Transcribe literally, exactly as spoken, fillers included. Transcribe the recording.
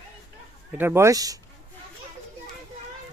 এটার বয়স?